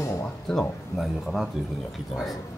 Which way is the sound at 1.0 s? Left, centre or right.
Centre.